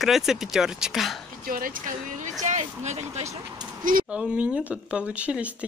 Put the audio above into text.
Откроется пятерочка. Пятерочка выручает, но это не точно. А у меня тут получились